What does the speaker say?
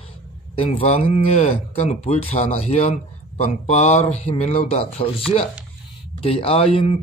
Engvangin nge ka nupui thlanah hian pangpar hi min lo dah khalh ziah? Kei aiin.